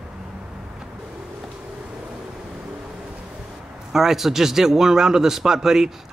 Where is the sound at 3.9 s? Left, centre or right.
Centre.